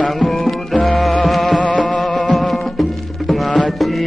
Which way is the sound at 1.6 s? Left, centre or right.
Left.